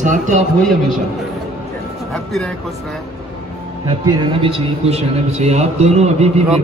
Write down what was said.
साथ तो आप हो ही हमेशा। हैप्पी रहे, खुश रहे। हैप्पी रहना भी चाहिए, खुश रहना भी चाहिए। आप दोनों अभी भी।